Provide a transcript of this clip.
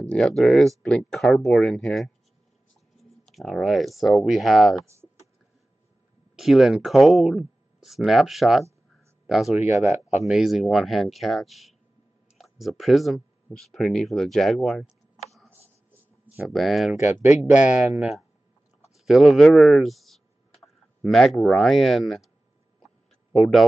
Yep, there is blank cardboard in here. All right, so we have Keelan Cole, snapshot. That's where he got that amazing one-hand catch. There's a prism, which is pretty neat for the Jaguar. And then we've got Big Ben, Philip Rivers, Matt Ryan, Odell.